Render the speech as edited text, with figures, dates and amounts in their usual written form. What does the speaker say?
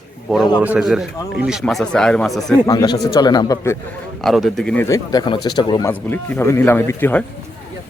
বড় বড় সাইজের ইলিশ মাছ আছে, আয়ের মাছ আছে, পাঙ্গাস আছে। চলেন আমরা আরোদের দিকে নিয়ে যাই, দেখানোর চেষ্টা করবো মাছগুলি কিভাবে নিলামে বিক্রি হয়।